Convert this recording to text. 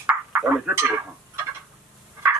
咱来这儿摆个汤。